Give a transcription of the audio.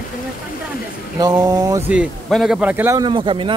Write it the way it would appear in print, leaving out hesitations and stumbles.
No, sí. Bueno, que para qué lado no hemos caminado.